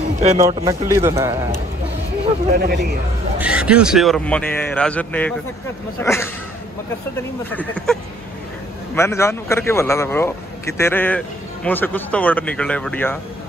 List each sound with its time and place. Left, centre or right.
0.2 s a man's voice: centre
2.5 s a man's voice: right
3.3 s a man's voice: centre
7.5 s a man's voice: centre